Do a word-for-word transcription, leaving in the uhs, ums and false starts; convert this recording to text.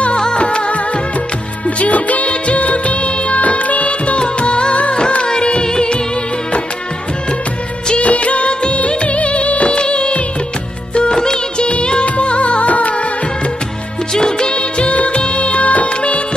আমার, যুগে যুগে আমি তোমারি, চিরদিনই তুমি যে আমার, যুগে যুগে আমি।